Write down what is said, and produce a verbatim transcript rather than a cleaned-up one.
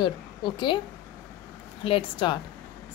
Okay, let's start.